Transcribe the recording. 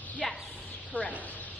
Yes, correct.